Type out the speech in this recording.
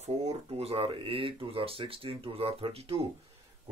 4 2s are 8, 2s are 16, 2s are 32۔